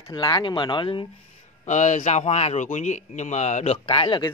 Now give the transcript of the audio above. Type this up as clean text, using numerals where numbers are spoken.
Thân lá nhưng mà nó ra hoa rồi quý anh chị, nhưng mà được cái là cái.